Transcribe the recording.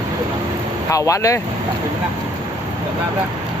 เผาวัดเลย จับได้ไหมนะ